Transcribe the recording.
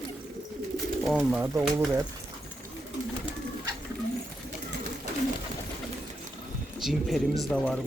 Onlar da olur hep. Cimperimiz de var.